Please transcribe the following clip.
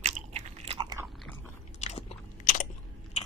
(no speech)